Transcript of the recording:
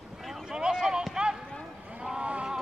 Solo, solo, Oscar.